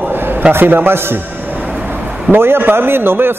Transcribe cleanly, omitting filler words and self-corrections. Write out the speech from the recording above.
Hk'aˬ hk'e na maˇ shiˍ. Nawˬ yaˇ paˍ yaˇ miˇ nawˬ mehˆ